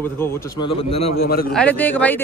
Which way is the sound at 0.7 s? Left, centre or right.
Centre.